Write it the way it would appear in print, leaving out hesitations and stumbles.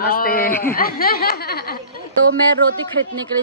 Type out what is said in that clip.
नमस्ते। तो मैं रोटी खरीदने के लिए।